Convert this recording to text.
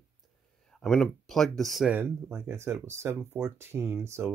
I'm going to plug this in. Like I said, it was 7:14, so